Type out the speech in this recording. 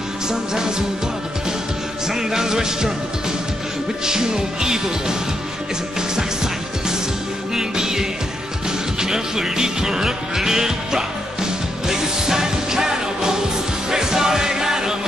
Sometimes we wobble, sometimes we're strong, but you know evil is an exact science. Being carefully, correctly wrong. Pigs and cannibals, prehistoric animals.